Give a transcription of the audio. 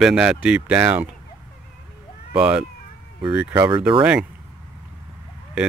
Been that deep down, but we recovered the ring.